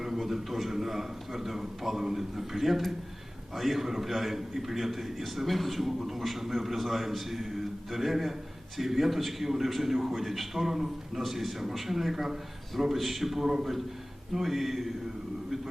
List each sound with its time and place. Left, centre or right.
0.0 s a man's voice: centre